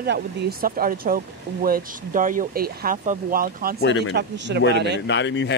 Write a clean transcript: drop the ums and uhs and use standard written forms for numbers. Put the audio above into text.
Out with the stuffed artichoke, which Dario ate half of while constantly talking shit about it. Wait a minute. No, I didn't eat half.